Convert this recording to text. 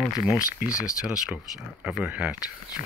One of the most easiest telescopes I've ever had.